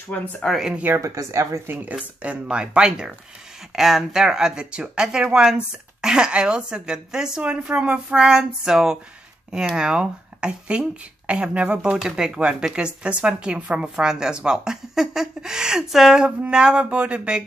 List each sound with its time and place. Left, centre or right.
0.1 s speech: left
0.6 s speech: centre
1.0 s speech: right
1.7 s speech: right